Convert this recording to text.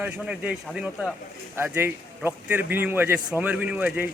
জেনারেশনের যেই স্বাধীনতা, যেই রক্তের বিনিময়ে, যে শ্রমের বিনিময়ে যেই